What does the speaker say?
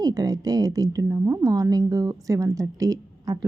ఇక్కడైతే తింటున్నాము. మార్నింగ్ 7:30 అట్లా.